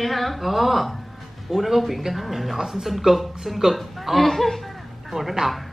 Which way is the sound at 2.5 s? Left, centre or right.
Centre.